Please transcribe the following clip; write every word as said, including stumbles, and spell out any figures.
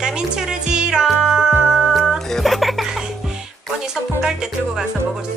비타민 츄르지롱. 대박. 꼬니 소풍 갈 때 들고 가서 먹을 수.